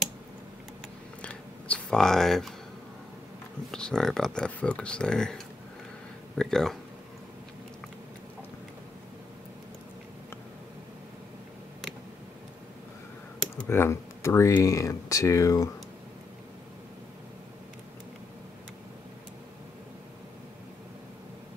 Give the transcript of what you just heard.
It's 5. Oops, sorry about that focus there. There we go. Put it on 3 and 2.